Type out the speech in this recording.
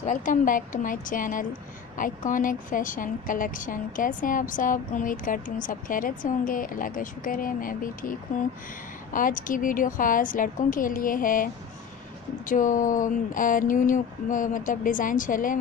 Welcome back to my channel iconic fashion collection. कैसे हैं आप सब? उम्मीद करती हूँ सब खैरियत से होंगे। अल्लाह का शुक्र है मैं भी ठीक हूँ। आज की वीडियो ख़ास लड़कों के लिए है जो न्यू न्यू मतलब डिज़ाइन चले।